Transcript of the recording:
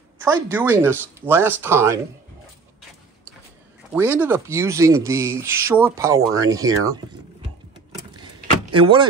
Tried doing this last time. We ended up using the ShorePower in here. And what I